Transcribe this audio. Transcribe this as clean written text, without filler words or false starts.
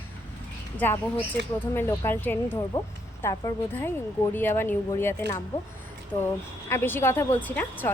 যাব হচ্ছে প্রথমে লোকাল ট্রেন ধরবো, তারপর বোধহয় গড়িয়া বা নিউ গড়িয়াতে নামবো। তো আর বেশি কথা বলছি না, চল।